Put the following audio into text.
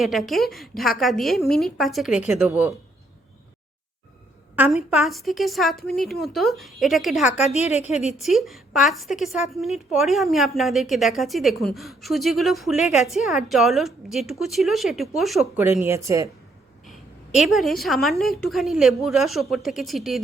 এটাকে ঢাকা দিয়ে মিনিট 5 রেখে দেবো। আমি 5 থেকে 7 মিনিট মতো এটাকে ঢাকা দিয়ে রেখে দিচ্ছি। 5 থেকে 7 মিনিট পরে আমি আপনাদেরকে দেখাচ্ছি। দেখুন সুজিগুলো ফুলে গেছে আর জলও যেটুকু ছিল সেটুকুও শোক করে নিয়েছে। এবারে সামান্য একটুখানি লেবুর রস ওপর থেকে ছিটিয়ে।